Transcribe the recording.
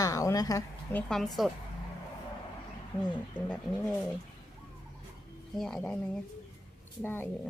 าวนะคะ มีความสด นี่เป็นแบบนี้เลย ขยายได้ไหม ได้อยู่นะ